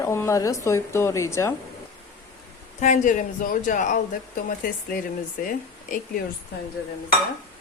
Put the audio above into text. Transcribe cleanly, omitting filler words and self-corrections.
Onları soyup doğrayacağım. Tenceremizi ocağa aldık. Domateslerimizi ekliyoruz tenceremize.